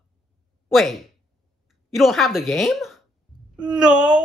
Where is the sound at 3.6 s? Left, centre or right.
Centre.